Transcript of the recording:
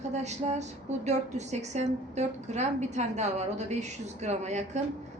Arkadaşlar bu 484 gram, bir tane daha var. O da 500 grama yakın.